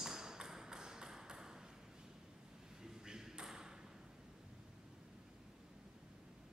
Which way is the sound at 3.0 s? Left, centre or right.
Centre.